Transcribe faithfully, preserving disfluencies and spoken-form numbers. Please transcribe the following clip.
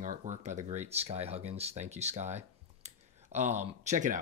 Artwork by the great Sky Huggins. Thank you, Sky. Um, check it out.